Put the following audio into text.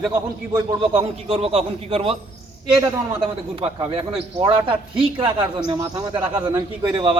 যে কখন কি বই পড়বো, কখন কি করবো, কখন কি করবো, এটা তোমার মাথা মধ্যে ঘুরপাক খাবে। এখন ওই পড়াটা ঠিক রাখার জন্য, মাথা মধ্যে রাখার জন্য আমি কি করি বাবা?